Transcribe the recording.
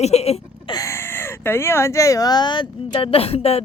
Yawm yij mas ntshe yuav daws daws